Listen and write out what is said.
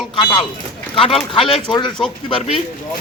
কাঁঠাল, কাঁঠাল খাইলে শরীরে শক্তি বাড়বি।